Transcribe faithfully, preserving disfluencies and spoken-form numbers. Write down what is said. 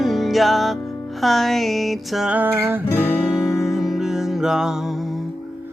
อยากให้เธอลืมเรื่องราว